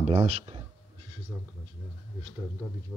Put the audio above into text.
Blaszkę. Musi się zamknąć, nie? Wiesz, ten dobić.